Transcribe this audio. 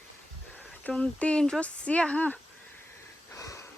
Tsaus nti ntsuab xiab ha.